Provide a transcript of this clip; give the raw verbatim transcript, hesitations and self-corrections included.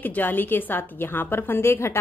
एक जाली के साथ यहाँ पर फंदे घटा।